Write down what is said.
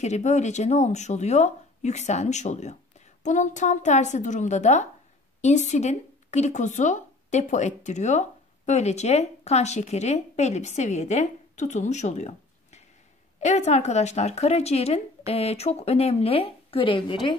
Böylece ne olmuş oluyor? Yükselmiş oluyor. Bunun tam tersi durumda da insülin glikozu depo ettiriyor. Böylece kan şekeri belli bir seviyede tutulmuş oluyor. Evet arkadaşlar, karaciğerin çok önemli görevleri.